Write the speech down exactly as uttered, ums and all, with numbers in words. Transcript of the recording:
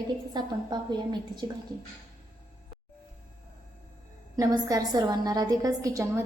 लगेचच आपण पाहूया मेथीची भाजी. नमस्कार सर्वांना, राधिकाच किचनमध्ये.